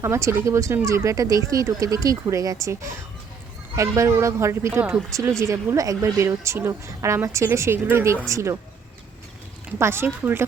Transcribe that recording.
আমার ছেলেকে বলছিলাম জেব্রাটা দেখেই তোকে দেখেই ঘুরে গেছে। একবার ওরা ঘরের ভিতর ঢুকছিল জিরাফগুলো, একবার বেরোচ্ছিল, আর আমার ছেলে সেগুলোই দেখছিল। পাশে ফুলটা।